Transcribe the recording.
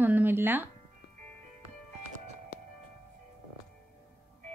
ഒന്നുമില്ല.